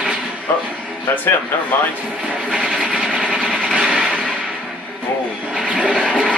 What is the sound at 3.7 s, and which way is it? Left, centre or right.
Music, centre.